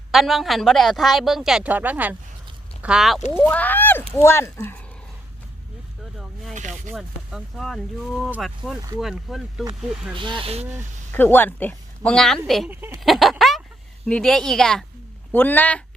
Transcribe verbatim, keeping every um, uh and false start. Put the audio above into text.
อันวังหันบ่ได้เอาท้ายเบิ้งจ้ะช็อตวังหัน ขาอ้วนอ้วน ตัวดอกง่ายดอกอ้วนกับต้นซ่อนอยู่บัดคนอ้วนคนตุปุหันว่าเออ คืออ้วนติบ่งามติ นี่เดียอีกอ่ะคุณนะ